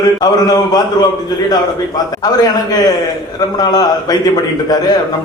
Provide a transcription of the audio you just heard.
அவரை நம்ம பார்த்துருவோம் அப்படின்னு சொல்லிட்டு அவரை போய் பார்த்தேன். அவர் எனக்கு ரொம்ப நாளா வைத்தியம் பண்ணிட்டு இருக்காரு.